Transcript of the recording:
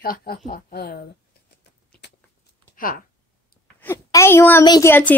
Ha ha ha ha. Ha. And you want me to?